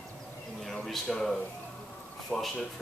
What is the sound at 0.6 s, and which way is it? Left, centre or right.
Speech, centre.